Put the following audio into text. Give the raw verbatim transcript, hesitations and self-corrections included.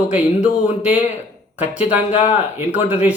ఒక హిందువు ఉంటే ఖచ్చితంగా ఎన్కౌంటర్.